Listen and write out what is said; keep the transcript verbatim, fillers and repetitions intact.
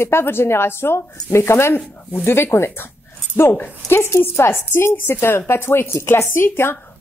C'est pas votre génération, mais quand même, vous devez connaître. Donc, qu'est-ce qui se passe? STING, c'est un pathway qui est classique, hein.